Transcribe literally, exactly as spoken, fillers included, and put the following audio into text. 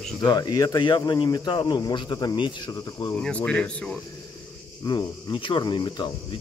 Да, и это явно не металл, ну, может, это медь, что-то такое вот более. Не, Скорее всего. Ну, не черный металл.